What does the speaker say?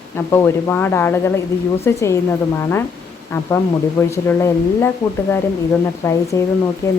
അപ്പോൾ ഒരുപാട് ആളുകൾ ഇത് യൂസ് ചെയ്യുന്നതുമാണ്. അപ്പം മുടി കൊഴിച്ചിലുള്ള എല്ലാ കൂട്ടുകാരും ഇതൊന്ന് ട്രൈ ചെയ്ത് നോക്കിയാൽ.